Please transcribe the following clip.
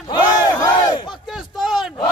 हाय हाय। Pakistan.